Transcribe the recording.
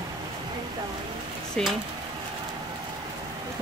Está bonito. Sí.